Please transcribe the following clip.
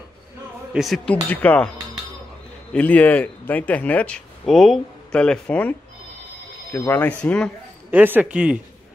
Esse tubo de cá, ele é da internet ou telefone, que ele vai lá em cima. Esse aqui.